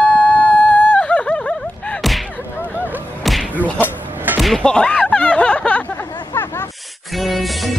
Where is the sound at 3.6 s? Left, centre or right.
Left.